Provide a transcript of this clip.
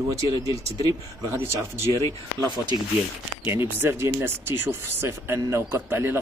الوتيره ديال التدريب راه غادي تعرف تجيري la fatigue ديالك. يعني بزاف ديال الناس تيشوف في الصيف انه كطلع ليه.